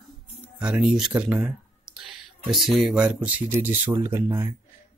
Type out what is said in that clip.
Iron use करना है। इसे वायर को सीधे डिसोल्ड करना है।